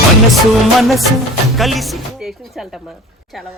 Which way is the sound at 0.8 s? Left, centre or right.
Centre.